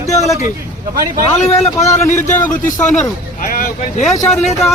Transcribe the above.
ఉద్యోగులకి 4016 నిరుద్యోగ భృతి ఇస్తా ఉన్నారు. ఏ నేత.